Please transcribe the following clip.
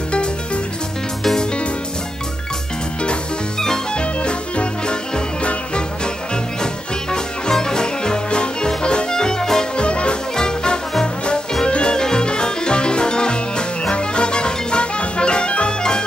(no speech)